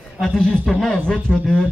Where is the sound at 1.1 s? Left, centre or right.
Centre.